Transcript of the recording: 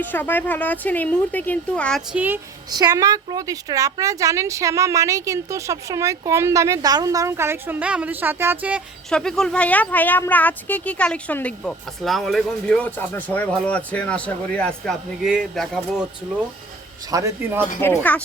সবাই ভালো আছেন। এই মুহূর্তে কিন্তু আছি শ্যামা ক্লথ স্টোর। আপনারা জানেন শ্যামা মানেই কিন্তু সবসময় কম দামে দারুণ দারুণ কালেকশন দেয়। আমাদের সাথে আছে শফিকুল ভাইয়া। ভাইয়া, আমরা আজকে কি কালেকশন দেখব? আসসালামু আলাইকুম ভিউয়ার্স, আপনারা সবাই ভালো আছেন আশা করি। আজকে আপনাকে দেখাবো হচ্ছিল 3.5 হাত বড়।